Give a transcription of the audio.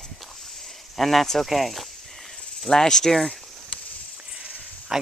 And that's okay. Last year, I